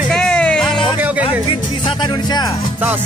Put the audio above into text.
Oke. Bangkit wisata Indonesia. Tos.